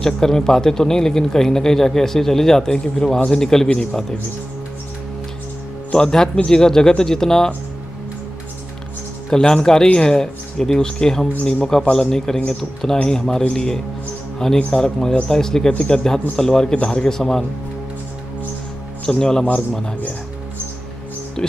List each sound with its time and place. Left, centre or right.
0.0 s a man's voice: centre
5.9 s a man's voice: centre
9.3 s a man's voice: centre
19.0 s a man's voice: centre
21.4 s speech: centre